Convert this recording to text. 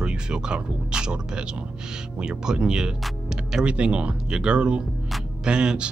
You feel comfortable with the shoulder pads on. When you're putting your everything on, your girdle, pants,